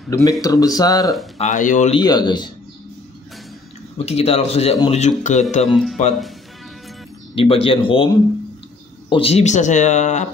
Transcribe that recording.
Damage terbesar Aeolia guys. Oke, kita langsung saja menuju ke tempat di bagian home. Oh, sini bisa saya apa?